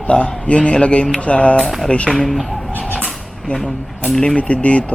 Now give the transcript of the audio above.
Yun yung ilagay mo sa resume mo. Ganun. Unlimited dito.